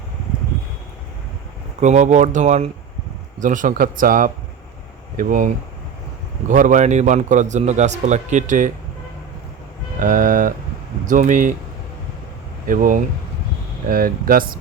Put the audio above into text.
ক্রমবর্ধমান জনসংখ্যার চাপ এবং ঘর বাড়ি নির্মাণ করার জন্য গাছপালা কেটে জমি এবং গাছ।